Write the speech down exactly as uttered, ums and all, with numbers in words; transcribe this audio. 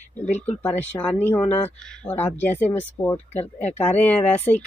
बिल्कुल परेशान नहीं होना और आप जैसे मैं सपोर्ट कर कर रहे हैं वैसे ही।